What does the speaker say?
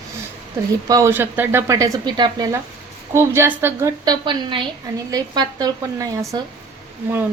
तर ही पाहू शकता, धपाट्याचं पीठ आपल्याला खूप जास्त घट्ट पण नाही आणि लई पातळ पण नाही असं मळून.